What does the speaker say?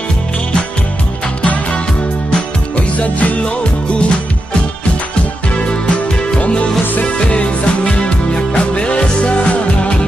Coisa de louco, como você fez a minha cabeça.